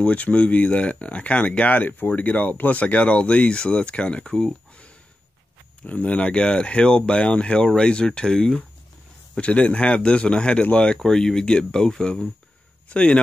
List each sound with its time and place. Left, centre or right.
0.0 s speech: left
11.0 s speech: centre